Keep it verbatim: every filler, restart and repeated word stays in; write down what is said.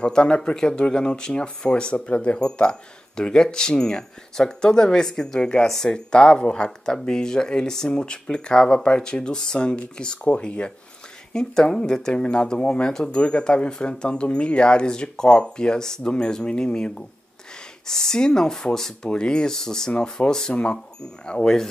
Derrotar não é porque a Durga não tinha força para derrotar. Durga tinha. Só que toda vez que Durga acertava o Raktabija, ele se multiplicava a partir do sangue que escorria. Então, em determinado momento, Durga estava enfrentando milhares de cópias do mesmo inimigo. Se não fosse por isso, se não fosse uma, o